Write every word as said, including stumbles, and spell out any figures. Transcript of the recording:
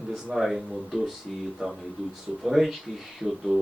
Ми знаємо, досі там йдуть суперечки щодо.